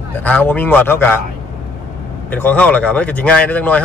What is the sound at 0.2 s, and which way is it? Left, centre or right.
Speech, centre.